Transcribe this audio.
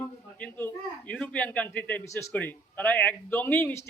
কিন্তু ইউরোপিয়ান কান্ট্রিতে বিশেষ করে তারা একদমই মিষ্টি।